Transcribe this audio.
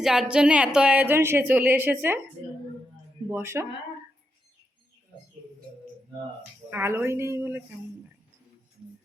যার জন্য এত আয়োজন সে চলে এসেছে। বসো। আলোই নেই বলে কেমন লাগে।